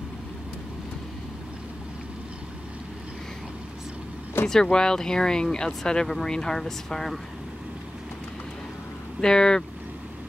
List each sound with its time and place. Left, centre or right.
4.5 s speech: centre
9.2 s speech: centre